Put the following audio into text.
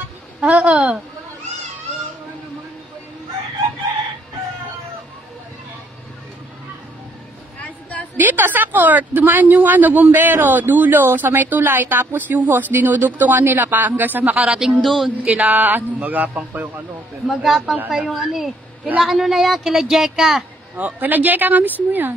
Oo. Dito sa court, dumaan yung ano, bumbero, dulo, sa may tulay, tapos yung hose, dinudugtungan nila pa hanggang sa makarating doon. Kila, ano. Magapang pa yung ano. Magapang pa yung ano eh. Kila ano na yan, kila Jeka. Oh, kila Jeka nga mismo yan.